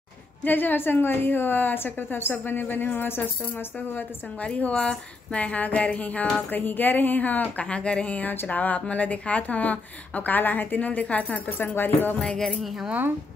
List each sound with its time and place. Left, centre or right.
0.4 s a woman's voice: left
12.2 s music: centre